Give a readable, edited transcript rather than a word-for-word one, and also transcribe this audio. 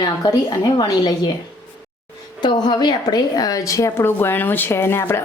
કરી અને વણી લઈએ. તો હવે આપણે જે આપણું ગોયણું છે એને આપણે